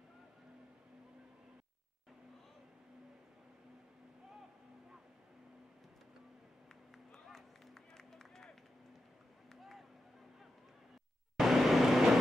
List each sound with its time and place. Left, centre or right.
7.2 s run: centre
9.5 s a sound: centre
11.3 s vehicle: centre